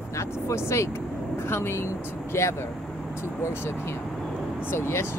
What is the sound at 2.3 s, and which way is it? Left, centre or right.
Speech, left.